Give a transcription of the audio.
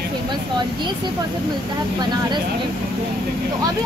Famous और ये सिर्फ और सिर्फ मिलता है बनारस में। तो अभी।